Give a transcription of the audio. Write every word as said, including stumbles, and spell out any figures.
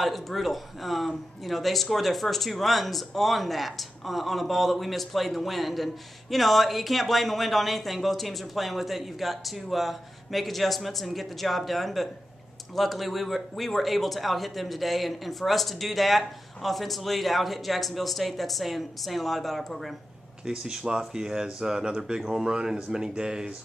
It was brutal. Um, you know, they scored their first two runs on that, uh, on a ball that we misplayed in the wind. And, you know, you can't blame the wind on anything. Both teams are playing with it. You've got to uh, make adjustments and get the job done. But luckily we were, we were able to out-hit them today. And, and for us to do that offensively, to out-hit Jacksonville State, that's saying, saying a lot about our program. Casey Schlafke has uh, another big home run in as many days.